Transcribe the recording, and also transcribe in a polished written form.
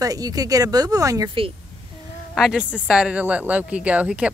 But you could get a boo-boo on your feet. I just decided to let Loki go. He kept